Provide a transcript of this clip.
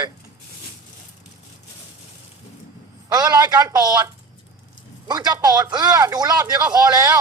เออรายการปอด มึงจะปอดเพื่อดูรอบเดียวก็พอแล้ว